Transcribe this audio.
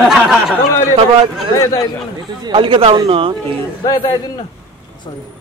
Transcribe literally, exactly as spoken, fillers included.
तपाईँ अलिकति आउनु न प्लिज।